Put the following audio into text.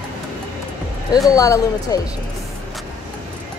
There's a lot of limitations.